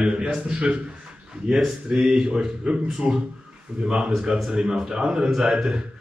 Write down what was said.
Im ersten Schritt. Jetzt drehe ich euch den Rücken zu und wir machen das Ganze dann eben auf der anderen Seite.